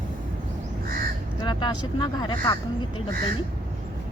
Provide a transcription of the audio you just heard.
तर आता असेच ना घाऱ्या कापून घेते डब्याने.